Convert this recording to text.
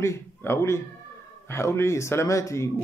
إيه؟ أقول إيه؟ هقول إيه؟ سلاماتي.